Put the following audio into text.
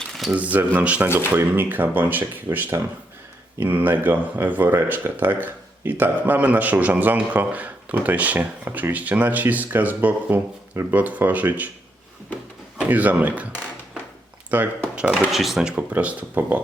Z zewnętrznego pojemnika bądź jakiegoś tam innego woreczka, tak? I tak, mamy nasze urządzonko. Tutaj się oczywiście naciska z boku, żeby otworzyć i zamyka. Tak, trzeba docisnąć po prostu po boku.